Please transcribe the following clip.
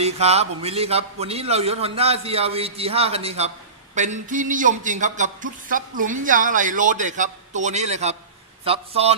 ดีครับ ผมวิลลี่ครับ วันนี้เราอยู่ที่ Honda CRV G5 คันนี้ครับ เป็นที่นิยมจริงครับกับชุดซับหลุมยางอะไหล่โลเด็กครับ ตัวนี้เลยครับ ซับซ่อน